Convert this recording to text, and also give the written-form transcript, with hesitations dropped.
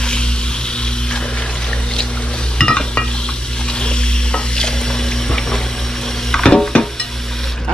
(no speech)